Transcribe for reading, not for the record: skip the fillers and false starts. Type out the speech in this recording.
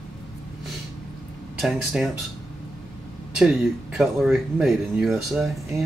Tang stamps, Tidioute cutlery made in USA,